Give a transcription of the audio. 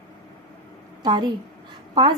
तारीख 5.